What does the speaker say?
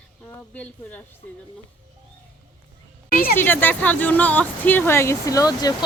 Bell করে আসছে এই জন্য। বৃষ্টিটা দেখার জন্য অস্থির হয়ে গেছিল যে।